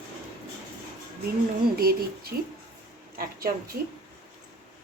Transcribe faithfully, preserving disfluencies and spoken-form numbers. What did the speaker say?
বিন নুন দিয়ে দিচ্ছি এক চামচি।